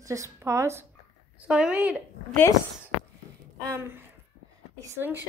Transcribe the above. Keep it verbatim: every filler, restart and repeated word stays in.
Just pause. So I made this, um, a slingshot.